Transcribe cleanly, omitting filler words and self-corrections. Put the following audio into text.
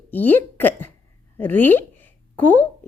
இக் ரி கு.